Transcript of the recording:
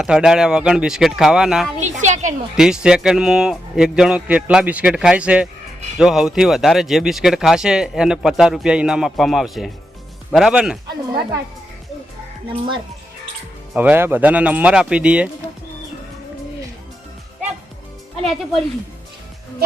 હાથ અડાડ્યા વગર બિસ્કિટ ખાવાના. 30 સેકન્ડમાં. 30 સેકન્ડમાં એક જણો કેટલા બિસ્કિટ ખાય છે, જો સૌથી વધારે જે બિસ્કિટ ખાશે એને 50 રૂપિયા ઇનામ આપવામાં આવશે, બરાબર ને? નંબર. હવે બધાના નંબર આપી દઈએ. અને આજે પડી ગયું.